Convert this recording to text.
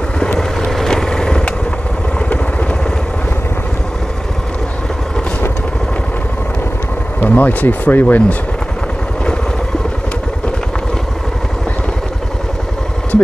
The mighty Freewind. To be